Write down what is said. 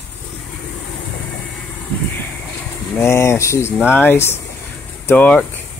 Man, she's nice, dark.